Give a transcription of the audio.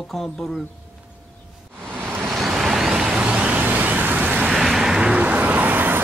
Kanbaru.